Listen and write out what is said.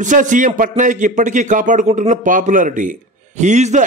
Odisha CM Patnaik ఇప్పటికీ కాపాడుకుంటున్న popularity. He is the